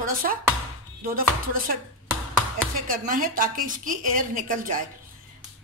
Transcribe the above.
थोड़ा सा दो दफ़ा थोड़ा सा ऐसे करना है ताकि इसकी एयर निकल जाए।